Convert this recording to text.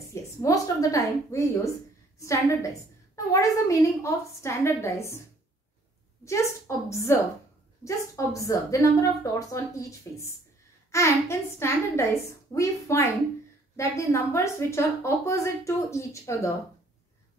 Yes, most of the time we use standard dice. Now, what is the meaning of standard dice? Just observe the number of dots on each face. And in standard dice, we find that the numbers which are opposite to each other,